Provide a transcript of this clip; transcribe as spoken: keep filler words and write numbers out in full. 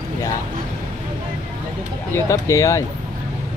Dạ. YouTube chị ơi.